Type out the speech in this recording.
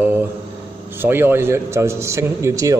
所以我就要知道。